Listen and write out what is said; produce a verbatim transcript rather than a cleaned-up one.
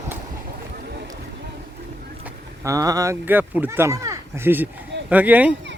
ആകെ പുടുത്താണ്. ഓക്കെയാണ്.